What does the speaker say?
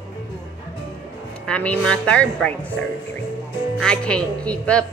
I mean, my third brain surgery. I can't keep up.